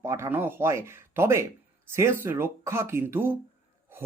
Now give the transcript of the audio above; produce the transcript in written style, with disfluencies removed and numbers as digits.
পাঠানো হয়। তবে শেষ রক্ষা কিন্তু।